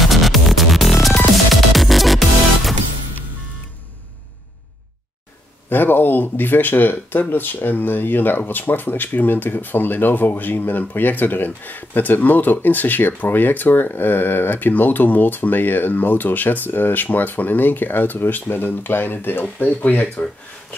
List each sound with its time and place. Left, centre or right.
0.0 s music: centre
5.7 s speech: left
19.6 s speech: left